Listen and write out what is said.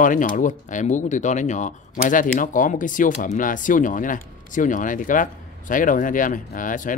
Đến nhỏ luôn. Đấy, mũi cũng từ to đến nhỏ. Ngoài ra thì nó có một cái siêu phẩm là siêu nhỏ như này. Siêu nhỏ này thì các bác xoáy cái đầu ra cho em này. Đấy, xoáy.